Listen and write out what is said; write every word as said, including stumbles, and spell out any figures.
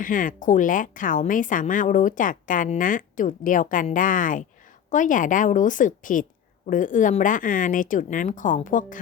หากคุณและเขาไม่สามารถรู้จักกันณจุดเดียวกันได้ ก็อย่าได้รู้สึกผิดหรือเอือมระอาในจุดนั้นของพวก